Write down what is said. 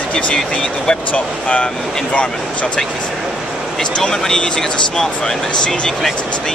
It gives you the webtop environment, which I'll take you through. It's dormant when you're using it as a smartphone, but as soon as you connect it to the